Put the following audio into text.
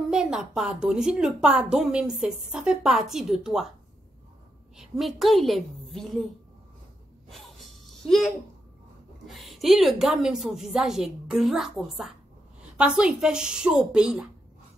Amène à pardonner. Si le pardon même, ça fait partie de toi. Mais quand il est vilain, yeah. C'est le gars même, son visage est gras comme ça. De toute façon, il fait chaud au pays là.